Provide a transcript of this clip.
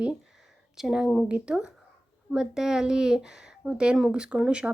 ಚೆನ್ನಾಗಿ ಮುಗೀತು. ಮತ್ತು ಅಲ್ಲಿ ತೇರು ಮುಗಿಸ್ಕೊಂಡು.